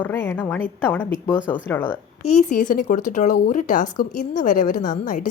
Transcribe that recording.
കുറേ എണ്ണമാണ് ഇത്തവണ ബിഗ് ബോസ് ഹൗസിലുള്ളത്. ഈ സീസണിൽ കൊടുത്തിട്ടുള്ള ഒരു ടാസ്കും ഇന്ന് വരെ അവർ നന്നായിട്ട്